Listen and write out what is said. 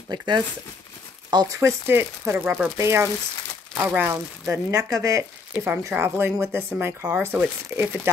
Like this. I'll twist it, put a rubber band around the neck of it if I'm traveling with this in my car. So if it